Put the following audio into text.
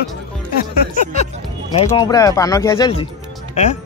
ଭାଇ, କ'ଣ ପୁରା ପାନ ଖିଆ ଚାଲିଛି?